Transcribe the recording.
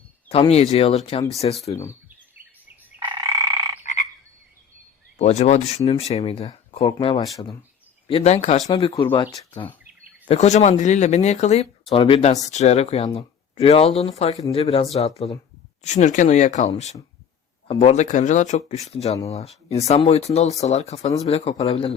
Tam yiyeceği alırken bir ses duydum. Bu acaba düşündüğüm şey miydi? Korkmaya başladım. Birden karşıma bir kurbağa çıktı. Ve kocaman diliyle beni yakalayıp sonra birden sıçrayarak uyandım. Rüya olduğunu fark edince biraz rahatladım. Düşünürken uyuyakalmışım. Ha, bu arada karıncalar çok güçlü canlılar. İnsan boyutunda olsalar kafanızı bile koparabilirler.